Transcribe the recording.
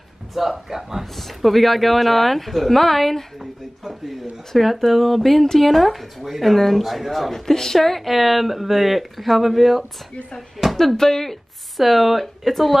What's up? Got mine. What we got going on? Mine. So we got the little bandana, and then this shirt and the cowboy belt, the boots. So it's a